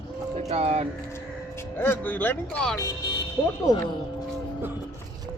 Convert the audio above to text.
টান। এই তুই ল্যান্ডিং কর। ছোট।